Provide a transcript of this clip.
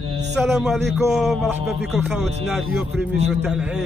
السلام عليكم، مرحبا بكم خاوتنا. اليوم premier jour تاع العيد.